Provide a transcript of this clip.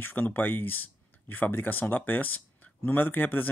Identificando o país de fabricação da peça, número que representa.